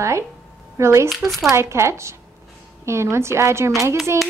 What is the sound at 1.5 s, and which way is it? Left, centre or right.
A woman's voice, right.